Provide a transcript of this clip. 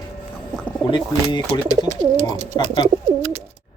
Kulit ni kulit na to. Oh, come, come.